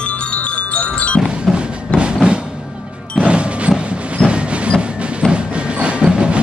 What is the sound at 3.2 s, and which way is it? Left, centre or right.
Music, right.